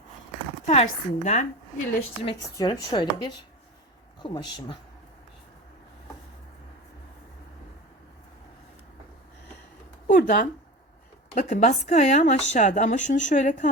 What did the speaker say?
Tersinden birleştirmek istiyorum. Şöyle bir kumaşımı. Buradan bakın baskı ayağım aşağıda ama şunu şöyle